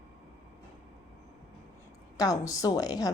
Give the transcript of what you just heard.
เก่าสวยค่ะ